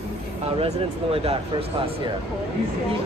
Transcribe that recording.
Residents on the way back, first class here.